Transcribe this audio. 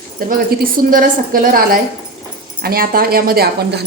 तर बघा किती सुंदर असा कलर आलाय. आणि आता यामध्ये आपण घालू.